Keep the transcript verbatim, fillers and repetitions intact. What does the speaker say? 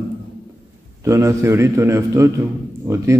Το να θεωρεί τον εαυτό του ότι